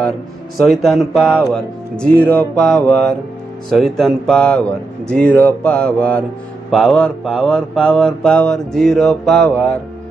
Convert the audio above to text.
Shaitaan power zero power, Shaitaan power zero power, power power power power zero power.